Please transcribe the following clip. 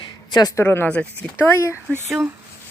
Ця сторона зацвітає ось.